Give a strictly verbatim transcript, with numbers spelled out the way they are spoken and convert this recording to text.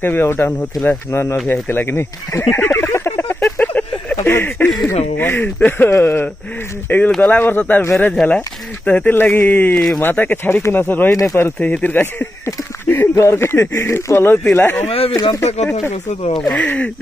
ବି up down ହଉଥିଲା, ନୂଆ ନୂଆ ବିହା ହେଇଥିଲା କି ନି? ଏଗୁলো ଗଲା ବର୍ଷ ତାର ମ୍ୟାରେଜ ହେଲା, ତ ହେଥିର୍ ଲାଗି ମାତାକେ ଛାଡ଼ିକିନା ସେ ରହି ନାଇଁ ପାରୁଥେ, ହେଥିର୍ କାଜେ ଘରକେ ପଲଉଥିଲା। ତମେ ବି ଜାନତା କଥା କହୁଛ ତ ବାବା।